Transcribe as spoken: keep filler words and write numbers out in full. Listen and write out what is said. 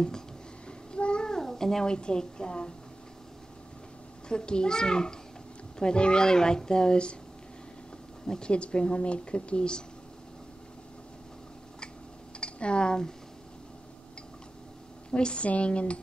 Wow. And then we take uh, cookies, and boy, they really like those. My kids bring homemade cookies. Um, we sing and